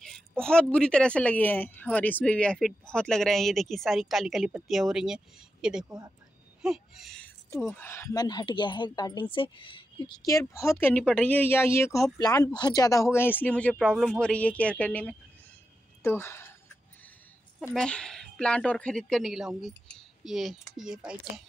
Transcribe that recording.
बहुत बुरी तरह से लगे हैं। और इसमें भी एफिड बहुत लग रहे हैं। ये देखिए सारी काली काली पत्तियाँ हो रही हैं, ये देखो आप हैं। तो मन हट गया है गार्डनिंग से, क्योंकि केयर बहुत करनी पड़ रही है, या ये कहो प्लांट बहुत ज़्यादा हो गए हैं, इसलिए मुझे प्रॉब्लम हो रही है केयर करने में। तो अब मैं प्लांट और ख़रीद कर नहीं लाऊंगी। ये वाइट है।